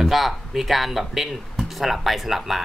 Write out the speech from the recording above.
แล้วก็มีการแบบเล่นสลับไปสลับมา